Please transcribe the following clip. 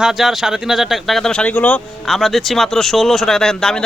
3500 টাকা দামের শাড়িগুলো আমরা দিচ্ছি মাত্র 1600 টাকা। দেখেন দামি।